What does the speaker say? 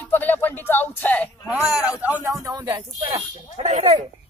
पगला पंडित आउट है। हाँ यार, आओ आओ आओ आओ, चुप कर। हटे हटे।